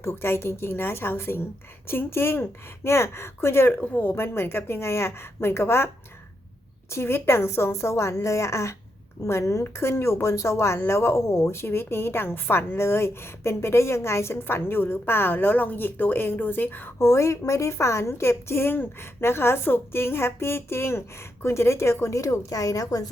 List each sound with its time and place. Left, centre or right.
0.0 s speech: left
3.7 s speech: left
6.9 s a woman's voice: left
17.0 s a woman's voice: left